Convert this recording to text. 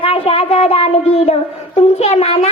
आकाशाचं दान दिलं. तुमचे माना.